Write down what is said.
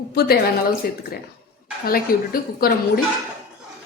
உப்பு தேவையான அளவு சேர்த்துக்கிறேன். கலக்கி விட்டுட்டு குக்கரை மூடி.